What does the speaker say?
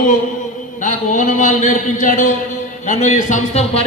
నాకు ఓనమాలు నేర్పించాడు. నన్ను ఈ సంస్థకు.